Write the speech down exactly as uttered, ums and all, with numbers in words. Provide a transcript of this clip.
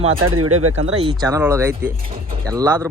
ಮಾತಾಡಿದ ವಿಡಿಯೋ ಬೇಕಂದ್ರೆ ಈ ಚಾನಲ್ ಒಳಗೆ ಐತಿ ಎಲ್ಲಾದ್ರೂ.